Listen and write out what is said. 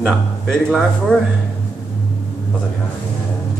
Nou, ben je er klaar voor? Wat een rare.